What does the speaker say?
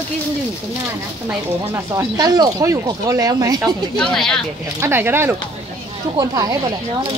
มื่อกี้ฉันยืนอยู่ข้างหน้านะทำไมโอ๋มันมาซ้อน ตลกเขาอยู่ของเขาแล้วไหม ต้อง ตรงไหนอ่ะ อันไหนก็ได้ลูก ทุกคนถ่ายให้หมดแหละ